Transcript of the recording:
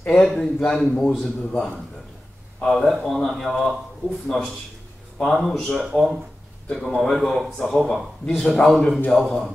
Er den kleinen Mose bewahren würde. Ale ona miała ufność w Panu, że On tego małego zachowa. Dieses Vertrauen dürfen wir auch haben.